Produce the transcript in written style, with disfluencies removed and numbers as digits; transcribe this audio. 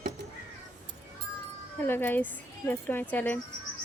Hello guys, back to my channel.